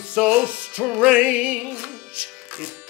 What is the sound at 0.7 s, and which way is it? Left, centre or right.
Music, right.